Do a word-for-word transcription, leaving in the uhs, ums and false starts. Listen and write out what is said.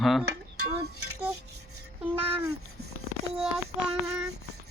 हाँ।